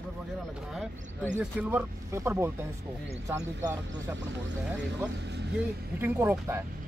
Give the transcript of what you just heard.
वगैरह लग रहा है तो ये सिल्वर पेपर बोलते हैं इसको, चांदी का जैसे अपन बोलते हैं सिल्वर, ये हीटिंग को रोकता है।